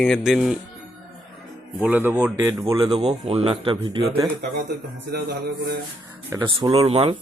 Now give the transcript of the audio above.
এর দিন বলে দেবো, ডেট বলে দেবো অন্য একটা ভিডিওতে। এটা 16-র মাল।